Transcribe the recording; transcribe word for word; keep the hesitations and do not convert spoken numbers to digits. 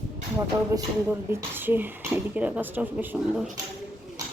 হাওয়াটাও বেশ সুন্দর দিচ্ছে, এদিকের আকাশটাও বেশ সুন্দর।